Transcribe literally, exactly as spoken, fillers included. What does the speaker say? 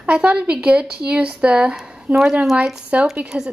I thought it'd be good to use the Northern Lights soap because